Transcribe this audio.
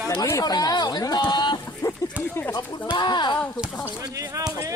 จะรีบไปไหนวะเนี่ย ขอบคุณมาก นาที5 วิ